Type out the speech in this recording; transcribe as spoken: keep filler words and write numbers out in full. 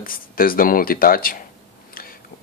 Let's test the multi-touch.